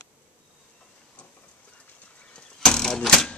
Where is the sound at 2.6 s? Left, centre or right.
Centre.